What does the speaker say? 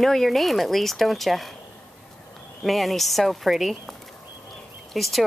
Know your name at least, don't you? Man, he's so pretty. These two.